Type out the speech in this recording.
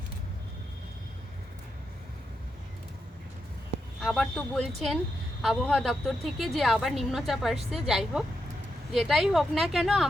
আবার তো বলছেন আবহাওয়া দপ্তর থেকে যে আবার নিম্নচাপ আসছে। যাই হোক, যেটাই হোক না কেন।